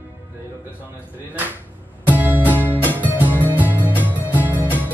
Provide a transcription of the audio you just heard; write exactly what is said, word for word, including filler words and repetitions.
De ahí lo que son strings.